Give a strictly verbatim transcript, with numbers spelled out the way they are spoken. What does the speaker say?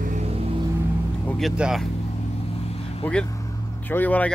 We'll get, uh, we'll get, show you what I got.